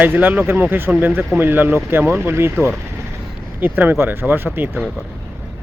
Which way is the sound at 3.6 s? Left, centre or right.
Right.